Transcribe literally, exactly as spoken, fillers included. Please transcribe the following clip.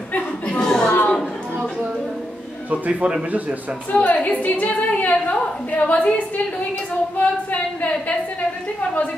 Oh, wow. So three, four images, yes, sent. So uh, his teachers are here, no? Was he still doing his homeworks and uh, tests and everything, or was he